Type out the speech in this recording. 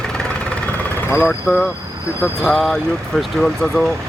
मला वाटतं तिथंच हा यूथ फेस्टिवलचा जो